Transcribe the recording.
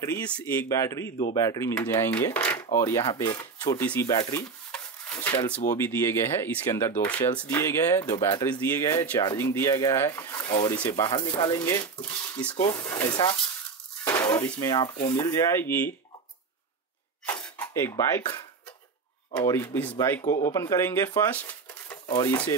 Batteries, एक battery, दो battery मिल जाएंगे। और यहाँ पे छोटी सी बैटरी शेल्स वो भी दिए गए हैं। इसके अंदर दो शेल्स दिए गए हैं, दो बैटरीज दिए गए हैं, चार्जिंग दिया गया है। और इसे बाहर निकालेंगे इसको ऐसा, और इसमें आपको मिल जाएगी एक बाइक। और इस बाइक को ओपन करेंगे फर्स्ट, और इसे।